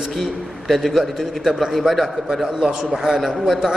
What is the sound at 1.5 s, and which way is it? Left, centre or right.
Speech, centre.